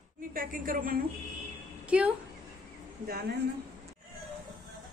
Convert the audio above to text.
Packing करो मनु। क्यों? जाना है ना।